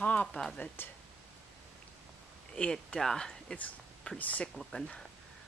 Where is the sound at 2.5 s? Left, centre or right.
Centre.